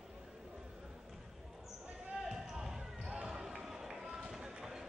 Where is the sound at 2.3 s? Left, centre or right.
Centre.